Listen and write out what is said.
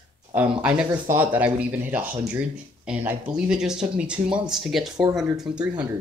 I never thought that I would even hit 100, and I believe it just took me 2 months to get to 400 from 300.